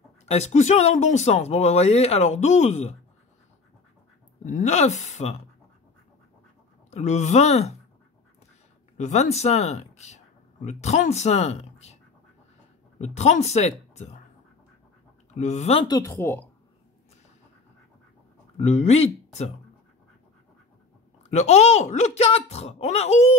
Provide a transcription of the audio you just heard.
Est-ce coup-ci on est dans le bon sens? Bon, bah, vous voyez, alors 12, 9, le 20, le 25, le 35, le 37, le 23, le 8, le... Oh, le 4. On a... Oh,